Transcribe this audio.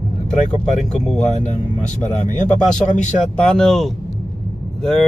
Try ko pa rin kumuha ng mas marami. Yan, papasok kami sa tunnel. There.